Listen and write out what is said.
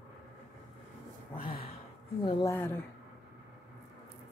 Wow, look at the ladder.